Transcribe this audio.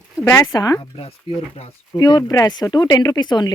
ಬ್ರಾಸಾ? Brass, pure brass. Pure brass, ₹210 only.